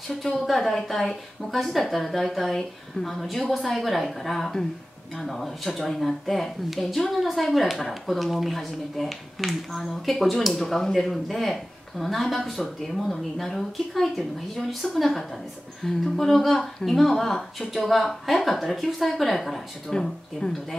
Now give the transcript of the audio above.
初潮が大体昔だったら大体15歳ぐらいから、初潮になって、で17歳ぐらいから子供を産み始めて、結構10人とか産んでるんで、その内膜症っていうものになる機会っていうのが非常に少なかったんです。ところが今は初潮が早かったら9歳ぐらいから初潮っていうことで。